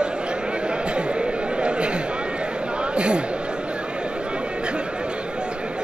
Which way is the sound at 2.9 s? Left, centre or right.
Right.